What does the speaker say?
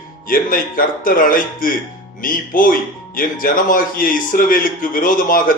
என்னை கர்த்தர் அழைத்து, நீ போய் என் ஜனமாகிய இஸ்ரவேலுக்கு விரோதமாக